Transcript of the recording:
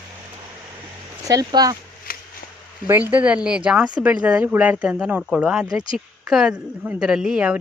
ಸ್ವಲ್ಪ ಬೆಳೆದದಲ್ಲಿ, ಜಾಸ್ತಿ ಬೆಳೆದದಲ್ಲಿ ಹುಳ ಇರ್ತದೆ ಅಂತ ನೋಡ್ಕೊಳ್ಳುವ. ಆದರೆ ಚಿಕ್ಕ ಇದರಲ್ಲಿ ಯಾವ.